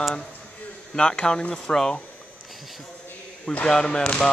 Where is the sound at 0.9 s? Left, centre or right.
Centre.